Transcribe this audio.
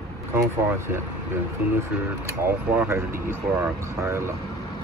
刚发现远处那是桃花还是梨花开了。